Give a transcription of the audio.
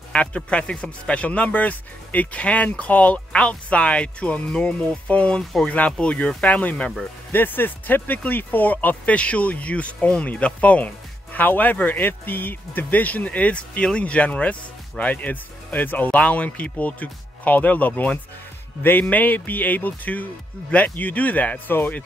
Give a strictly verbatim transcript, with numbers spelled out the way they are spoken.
After pressing some special numbers, it can call outside to a normal phone, for example, your family member. This is typically for official use only, the phone. However, if the division is feeling generous, right, it's, it's allowing people to call their loved ones, they may be able to let you do that. So it's